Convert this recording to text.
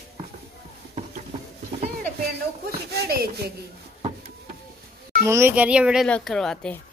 کیہڑے پنڈ؟ اوہ خوشی کیہڑے چ ہیگی؟ मम्मी कह रही है बड़े लोग करवाते हैं।